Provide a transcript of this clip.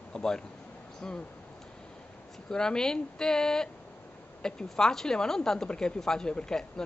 A Byron? Sicuramente è più facile, ma non tanto perché è più facile, perché non